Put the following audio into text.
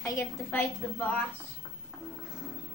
I get to fight the boss.